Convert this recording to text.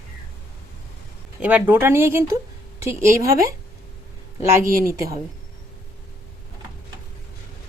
এবার ডোটা নিয়ে কিন্তু ঠিক এইভাবে লাগিয়ে নিতে হবে।